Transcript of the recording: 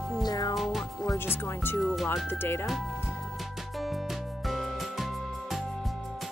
Now we're just going to log the data.